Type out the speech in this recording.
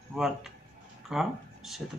वर्त का शतक।